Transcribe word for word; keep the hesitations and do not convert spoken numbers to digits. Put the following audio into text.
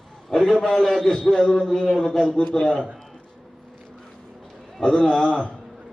ಅಡಿಗೆ ಮಾಡಿ ಯಾಕೆ ಎಸ್ ಪಿ ಆದ್ರು ಅಂದ್ರೆ ಏನು ಹೇಳ್ಬೇಕಾದ ಉತ್ತರ ಅದನ್ನ.